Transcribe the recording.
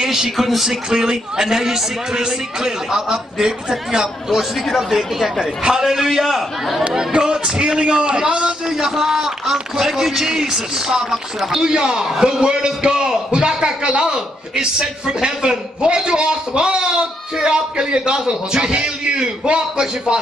She couldn't see clearly, and now you see clearly, see clearly. आप देख सकती हैं, आप रोशनी की तरफ देख के चेक करें। Hallelujah. God's healing eyes. खुदा यहाँ आंखों को Thank you, भी Jesus. शिफा बख्श रहा है। Hallelujah. The word of God खुदा का कलाम is sent from heaven वो जो आसमान से आपके लिए नाज़िल होता है, to heal you. वो आपको शिफा।